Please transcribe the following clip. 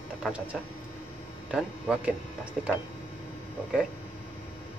Tekan saja dan wakin, pastikan. Oke.